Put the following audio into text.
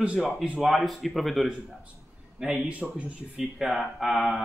Usuários e provedores de dados. Né? E isso é o que justifica a